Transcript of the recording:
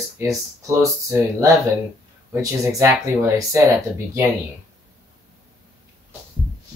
Is close to 11, which is exactly what I said at the beginning.